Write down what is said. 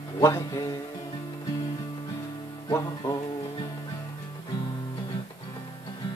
Why? Whoa.